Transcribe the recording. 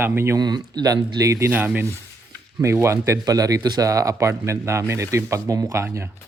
Namin yung landlady namin. May wanted pala rito sa apartment namin. Ito yung pagmumukha niya.